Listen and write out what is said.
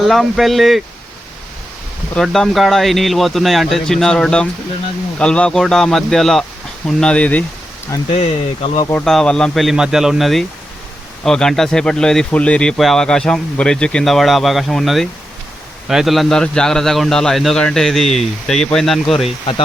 వల్లంపల్లి రొడ్డం కాడ ఈ నీళ్ళు పోతున్నాయి. అంటే చిన్న రొడ్డం కల్వకోట మధ్యలో ఉన్నది ఇది. అంటే కల్వకోట వల్లంపల్లి మధ్యలో ఉన్నది. ఒక గంట సేపట్లో ఇది ఫుల్ ఇరిగిపోయే అవకాశం, బ్రిడ్జ్ కింద పడే అవకాశం ఉన్నది. రైతులందరూ జాగ్రత్తగా ఉండాలి, ఎందుకంటే ఇది తెగిపోయింది అనుకోరి.